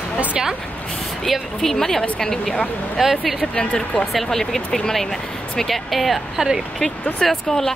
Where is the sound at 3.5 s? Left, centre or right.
Centre.